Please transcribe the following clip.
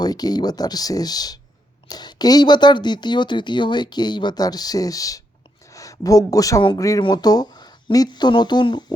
হয়ে কেই বা তার শেষ, কেই বা তার দ্বিতীয় তৃতীয় হয়ে কেই বা তার শেষ। ভোগ্য সামগ্রীর মতো নিত্য নতুন।